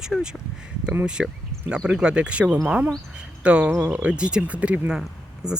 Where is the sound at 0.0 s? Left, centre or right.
Centre.